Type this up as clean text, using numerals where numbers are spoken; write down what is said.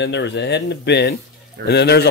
Then there was a head in the bin, and then there's a